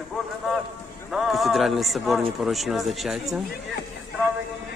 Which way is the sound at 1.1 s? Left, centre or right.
Centre.